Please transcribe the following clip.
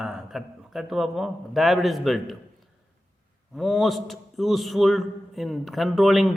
கட்டு பார்ப்போம். Diabetes belt most useful in controlling.